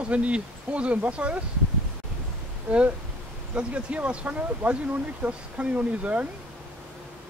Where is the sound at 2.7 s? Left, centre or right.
Right.